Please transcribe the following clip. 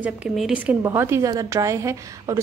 जबकि मेरी स्किन बहुत ही ज़्यादा ड्राई है और।